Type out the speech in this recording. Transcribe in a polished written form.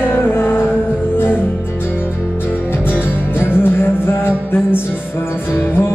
Never have I been so far from home.